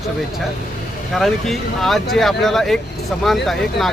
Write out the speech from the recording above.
शुभेच्छा, कारण की आज जे आपल्याला एक समानता, एक.